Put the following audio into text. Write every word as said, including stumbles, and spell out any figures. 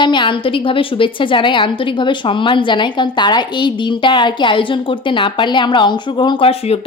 আমি আন্তরিকভাবে শুভেচ্ছা জানাই, আন্তরিকভাবে সম্মান জানাই, কারণ তারা এই দিনটা আর কি আয়োজন করতে না পারলে আমরা অংশগ্রহণ করার সুযোগটা।